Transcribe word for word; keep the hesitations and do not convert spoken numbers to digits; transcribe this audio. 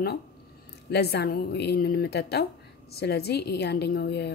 ነው። ለዛ ነው ይህንን የምጠጣው። ስለዚህ የአንደኛው።